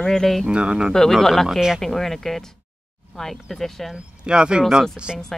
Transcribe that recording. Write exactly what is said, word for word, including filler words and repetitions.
Really. No, no. But we got lucky. Much. I think we're in a good like position. Yeah, I think for all sorts of things. Like.